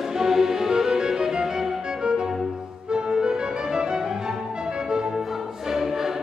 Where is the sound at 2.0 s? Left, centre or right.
Right.